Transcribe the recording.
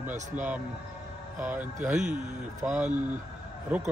اسلام انتہائی فعال رکن۔